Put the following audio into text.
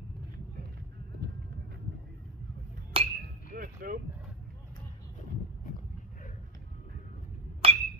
Good, Soup.